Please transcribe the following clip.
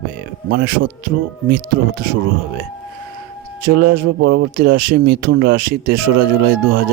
মানে শত্রু মিত্র হতে শুরু হবে। চলে আসবো পরবর্তী রাশি মিথুন রাশি, 3রা জুলাই।